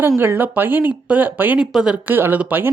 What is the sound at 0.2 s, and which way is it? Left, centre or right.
Speech, right.